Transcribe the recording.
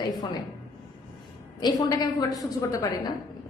এই ফোনে। এই ফোনটাকে আমি খুব একটা সহ্য করতে পারি না।